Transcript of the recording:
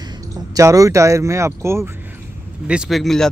चारों ही टायर में आपको डिस्क ब्रेक मिल जाता।